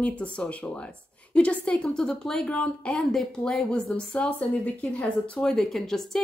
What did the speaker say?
Need to socialize. You just take them to the playground and they play with themselves. And if the kid has a toy, they can just take.